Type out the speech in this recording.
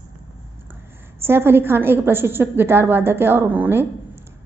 सैफ अली खान एक प्रशिक्षित गिटार वादक है और उन्होंने।